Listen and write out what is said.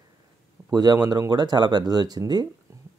పూజా మందిరం కూడా చాలా పెద్దది వచ్చింది.